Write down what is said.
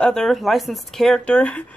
other licensed character.